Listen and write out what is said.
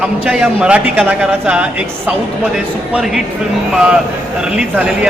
आमच्या या मराठी कलाकाराचा एक साऊथमध्ये superhit film release झालेली.